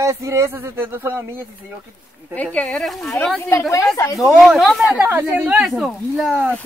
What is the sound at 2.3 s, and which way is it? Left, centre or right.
Speech, centre.